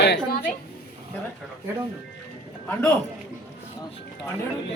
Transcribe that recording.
పండు.